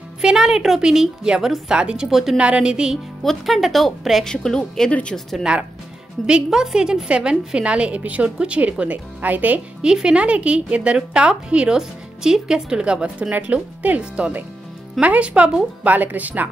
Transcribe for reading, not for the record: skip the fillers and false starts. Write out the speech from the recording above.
Finale ట్రోఫీని ఎవరు సాధించబోతున్నారనేది ఉత్కంఠతో ప్రేక్షకులు ఎదురుచూస్తున్నారు. Big boss season 7 finale ఎపిసోడ్కు చేరుకుంది. అయితే ఈ ఫినాలేకి ఇద్దరు top heroes chief గెస్టులుగా వస్తున్నట్లు తెలుస్తోంది. మహేష్ బాబు, బాలకృష్ణ.